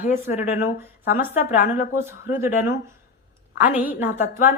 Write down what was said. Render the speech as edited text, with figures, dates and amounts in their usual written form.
మహేశ్వరుడను, సమస్త ప్రాణులకు సుహృదుడను అని నా తత్వాన్ని.